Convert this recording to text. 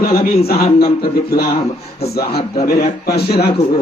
আলামিন জাহান্নামটা দেখলাম, জাহান্নামের এক পাশে রাখো।